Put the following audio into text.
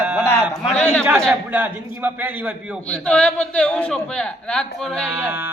વડા ધમાડા. ચા છે બુડા, જિંદગીમાં પહેલી વાર પીવો પડે. ઈ તો હે પણ તો એવું શું ભયા રાત પર હે યાર.